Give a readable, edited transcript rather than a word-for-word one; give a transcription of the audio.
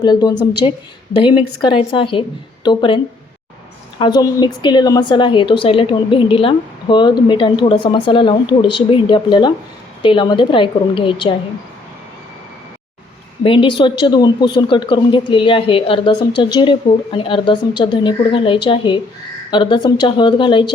आपल्याला 2 चमचे दही मिक्स करायचं आहे. तोपर्यंत हा जो मिक्स केलेला मसाला आहे तो साईडला ठेवून भेंडीला हळद, मीठ आणि थोडासा मसाला लावून थोडीशी भेंडी आपल्याला तेलामध्ये फ्राय करून घ्यायची आहे. भेंडी स्वच्छ धुवून पुसून कट करून घेतलेली आहे. अर्धा चमचा जिरेपूड आणि अर्धा चमचा धनेपूड घालायचे आहे. अर्धा चमचा हळद घालायची.